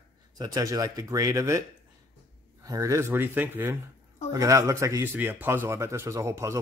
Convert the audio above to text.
So it tells you like the grade of it. Here it is. What do you think, dude? Oh, look at that. It looks like it used to be a puzzle. I bet this was a whole puzzle.